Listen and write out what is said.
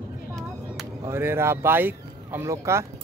और ये रहा बाइक हम लोग का।